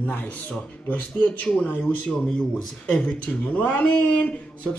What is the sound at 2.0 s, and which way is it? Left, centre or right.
Speech, left.